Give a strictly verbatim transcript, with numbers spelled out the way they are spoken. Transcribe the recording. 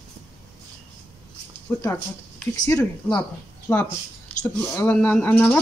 Вот так вот. Фиксируй лапы, лапы, чтобы она, она лапа.